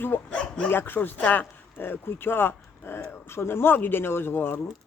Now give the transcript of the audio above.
Ну, якщо ж це кутя, що нема в людини озвару,